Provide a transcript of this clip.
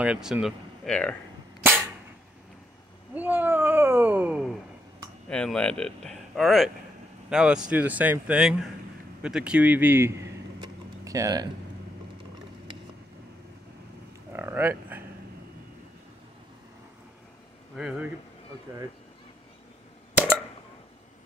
It's in the air. Whoa! And landed. All right, now let's do the same thing with the QEV cannon. All right. Okay.